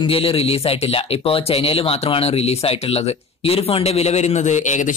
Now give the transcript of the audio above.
ഇന്ത്യയിൽ റിലീസ് ആയിട്ടില്ല. ഇപ്പോൾ ചൈനയിൽ മാത്രമാണ് റിലീസ് ആയിട്ടുള്ളത്. ഈ ഒരു ഫോണിന്റെ വില വരുന്നത് ഏകദേശം